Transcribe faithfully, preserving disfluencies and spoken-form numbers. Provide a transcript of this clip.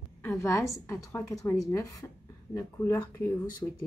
Un vase à trois quatre-vingt-dix-neuf, la couleur que vous souhaitez.